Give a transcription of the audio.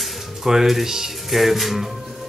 goldig-gelben.